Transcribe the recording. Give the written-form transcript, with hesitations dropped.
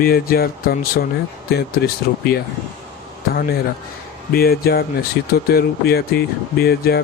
2333 રૂપિયા. ધાનેરા 2077 રૂપિયાથી 2000.